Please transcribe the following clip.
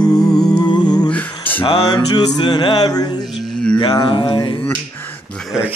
I'm just an average guy.